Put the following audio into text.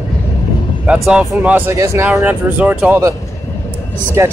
That's all from us. I guess now we're gonna have to resort to all the sketch.